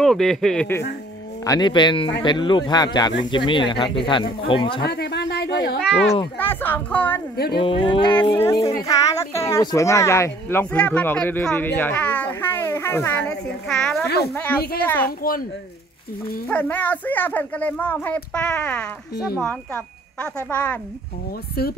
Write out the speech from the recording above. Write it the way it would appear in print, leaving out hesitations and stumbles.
รูปดิ อันนี้เป็นรูปภาพจากลุงจิมมี่นะครับทุกท่านคมชัด ป้าไทยบ้านได้ด้วยเหรอ โอ้ ได้สองคน เดี๋ยว โอ้ แกซื้อสินค้าแล้วแก โอ้สวยมากยายลองผึ่งออกดูดีๆยาย ให้มาในสินค้าแล้วเพิ่นไม่เอา มีแค่ เสื้อ สองคน เพิ่นไม่เอาเสื้อเพิ่นก็เลยมอบให้ป้าสมอนกับป้าไทยบ้าน โอ้ซื้อ